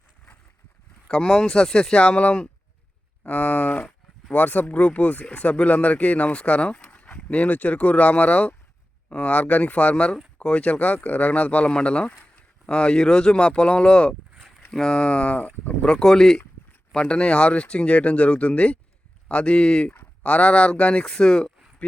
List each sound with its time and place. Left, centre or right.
1.0 s speech: centre
16.9 s speech: left
21.8 s a sound: left